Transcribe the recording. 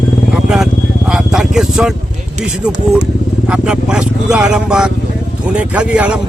আপনার তারকেশ্বর বিষ্ণুপুর, আপনার পাঁশকুড়া আরামবাগ, ধনেখালি আরামবাগ।